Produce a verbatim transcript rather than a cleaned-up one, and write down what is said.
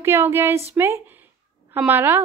क्या हो गया इसमें हमारा?